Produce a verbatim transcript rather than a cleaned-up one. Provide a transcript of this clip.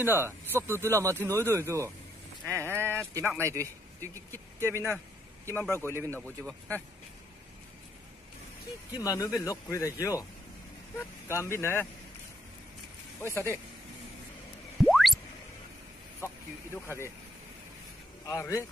না চব তো তুলা মাথি নৈ দো এইটো। এ দিমাগ নাই তুই তুই কি কেতিয়া বিনা কিমান বাৰ কৰিলে বি নবুজিব। কি কি মানুহ বি লগ কৰি থাকিও কাম বি নাই। ঐ চাদে, fuck you, এইটো খাবি। আৰে।